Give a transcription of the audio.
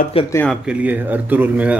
बात करते हैं आपके लिए अर्तुगरुल में।